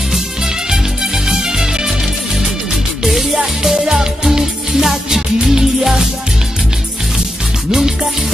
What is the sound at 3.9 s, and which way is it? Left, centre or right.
Music, centre.